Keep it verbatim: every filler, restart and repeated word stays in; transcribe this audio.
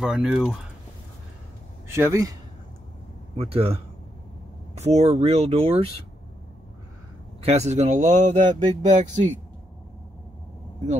Our new Chevy with the four real doors. Cassie's gonna love that big back seat. You're gonna